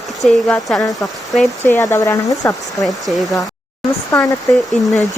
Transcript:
ചെയ്യുക. Channel subscribe ചെയ്യാത്തവരാണെങ്കിൽ subscribe ചെയ്യുക. സംസ്ഥാനത്ത് ഇന്ന്.